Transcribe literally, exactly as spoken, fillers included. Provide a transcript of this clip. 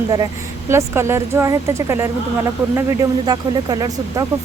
सुंदर आहे. Plus colour जो आहे, त्याचे कलर मी तुम्हाला पूर्ण व्हिडिओमध्ये दाखवले. कलरसुद्धा खूप.